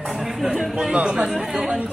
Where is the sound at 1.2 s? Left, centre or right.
Centre.